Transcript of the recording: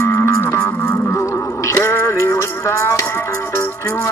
Girl, without.